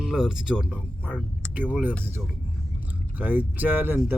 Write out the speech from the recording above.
ഇറച്ചിച്ചോറുണ്ടാവും, അടിപൊളി ഇറച്ചിച്ചോറ്. കഴിച്ചാൽ എന്റെ.